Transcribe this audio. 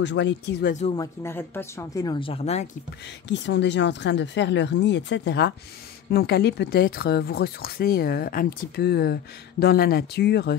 Je vois les petits oiseaux, moi, qui n'arrêtent pas de chanter dans le jardin, qui sont déjà en train de faire leur nid, etc. Donc allez peut-être vous ressourcer un petit peu dans la nature.